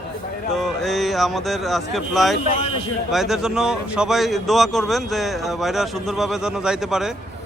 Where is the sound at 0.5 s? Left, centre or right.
Centre.